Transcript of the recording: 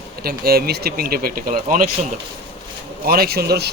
এটা মিষ্টি পিঙ্ক টাইপের একটা কালার, অনেক সুন্দর, অনেক সুন্দর।